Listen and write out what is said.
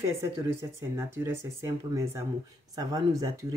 Faire cette recette, c'est naturel, c'est simple, mes amours. Ça va nous attirer.